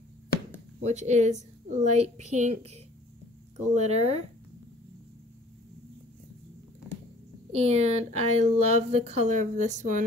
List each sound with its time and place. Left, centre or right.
0.8 s speech: right
7.5 s speech: right